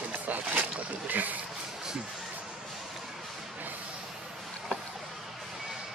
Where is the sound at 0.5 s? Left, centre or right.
Right.